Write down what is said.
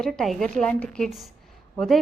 Tiger లాంటి kids. Uday.